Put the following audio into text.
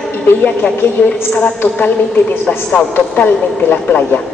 Y veía que aquello estaba totalmente devastado, totalmente la playa.